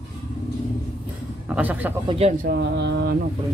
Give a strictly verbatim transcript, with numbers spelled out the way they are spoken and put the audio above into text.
Nakasaksak ako dyan sa ano,